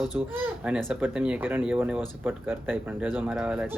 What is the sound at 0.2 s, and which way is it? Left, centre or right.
Speech, centre.